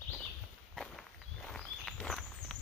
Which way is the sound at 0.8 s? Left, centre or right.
Centre.